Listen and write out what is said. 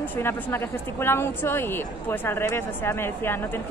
Soy una persona que gesticula mucho y pues al revés, o sea, me decían, no tienes que